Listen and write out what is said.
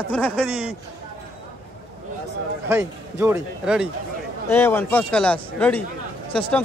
تونه ښه دي، هی جوړي ready A1 first class ready system.